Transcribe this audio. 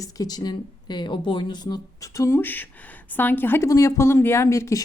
Keçinin o boynuzunu tutunmuş. Sanki hadi bunu yapalım diyen bir kişi.